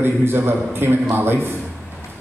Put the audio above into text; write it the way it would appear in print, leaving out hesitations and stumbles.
Who's ever came into my life.